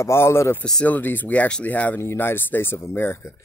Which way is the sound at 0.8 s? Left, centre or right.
Left.